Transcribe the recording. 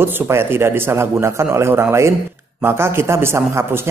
Supaya tidak disalahgunakan oleh orang lain, maka kita bisa menghapusnya.